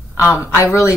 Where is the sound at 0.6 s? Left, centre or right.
Left.